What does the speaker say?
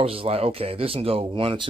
Was just like, okay, this can go one or two.